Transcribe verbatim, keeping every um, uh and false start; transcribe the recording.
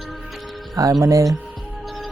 আরমানের।